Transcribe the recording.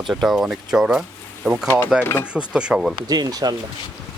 যেটা অনেক চওড়া এবং খাওয়া দাওয়া একদম সুস্থ সবল। জি ইনশাল্লাহ।